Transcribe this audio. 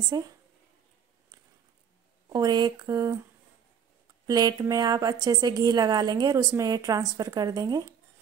से। और एक प्लेट में आप अच्छे से घी लगा लेंगे और उसमें ये ट्रांसफ़र कर देंगे।